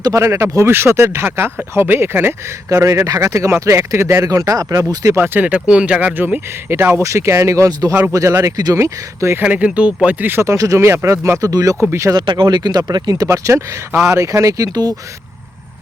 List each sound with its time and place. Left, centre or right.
0.1 s speech: right
2.6 s speech: right
3.7 s speech: right
4.3 s speech: right
5.1 s speech: right
5.5 s speech: right
7.0 s speech: right
8.1 s speech: right
8.4 s speech: right
8.8 s speech: right
9.4 s speech: right
10.4 s speech: right
10.8 s speech: right
11.9 s speech: right